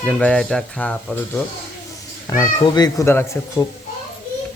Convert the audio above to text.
ভাইয়া এটা খা আপাতত, আমার খুবই ক্ষুধা লাগছে, খুব।